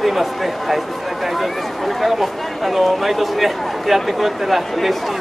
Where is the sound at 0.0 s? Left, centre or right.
Centre.